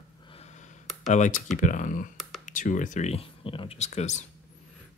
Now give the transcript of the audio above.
I like to keep it on 2 or 3, you know, just because.